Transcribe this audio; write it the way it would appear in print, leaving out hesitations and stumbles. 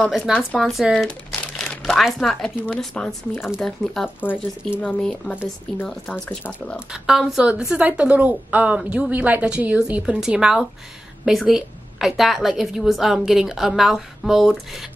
It's not sponsored, but iSmile, if you want to sponsor me, I'm definitely up for it. Just email me. My business email is down in the description box below. So this is like the little UV light that you use and you put into your mouth, basically like that. Like if you was getting a mouth mold.